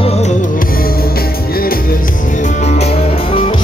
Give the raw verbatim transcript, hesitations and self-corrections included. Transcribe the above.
Yerdesin.